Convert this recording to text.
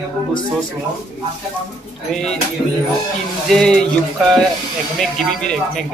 Bu sauce wa. Inje yupkha ekmek gibi bir ekmek.